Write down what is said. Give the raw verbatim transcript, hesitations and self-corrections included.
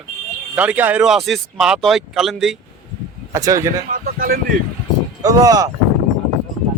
দাঁড়িকা hero Ashis Mahato Kalindi. আচ্ছা, ওইখানে বাবা।